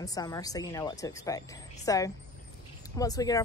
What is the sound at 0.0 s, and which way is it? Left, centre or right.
Speech, centre.